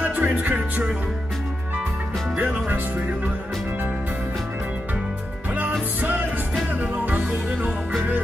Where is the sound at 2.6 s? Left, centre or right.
Right.